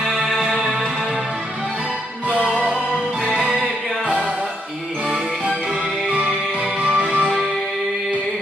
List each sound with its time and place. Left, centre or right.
0.6 s music: centre
3.4 s music: centre
6.8 s music: right